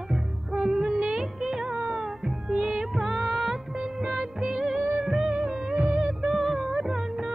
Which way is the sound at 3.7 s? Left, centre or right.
Centre.